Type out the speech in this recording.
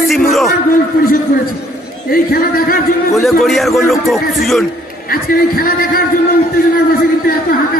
মুরো গোল পরিশোধ করেছে। এই খেলা দেখার জন্য গোলে গড়িয়ার গোলরক্ষক সুজন। আজকের এই খেলা দেখার জন্য উত্তেজনার বসে কিন্তু এত হাঁকা।